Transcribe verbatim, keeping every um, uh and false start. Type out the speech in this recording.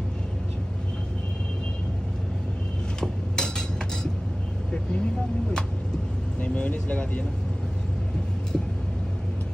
चटनी नहीं डालनी कोई? नहीं, मेयोनीज लगा दिया ना।